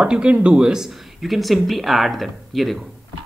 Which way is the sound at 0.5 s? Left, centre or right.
Centre.